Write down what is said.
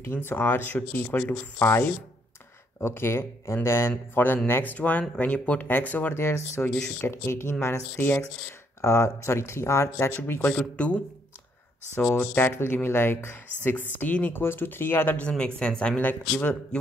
So r should be equal to 5. Okay, and then for the next one, when you put x over there, so you should get 18 minus 3x, sorry, 3r, that should be equal to 2. So that will give me like 16 equals to 3r. That doesn't make sense. I mean, like you will